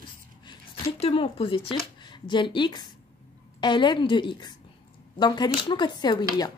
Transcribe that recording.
Strictement positif ديال x ln de x. Donc هادي شنو كتساوي ليا؟